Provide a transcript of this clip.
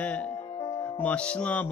Başlama.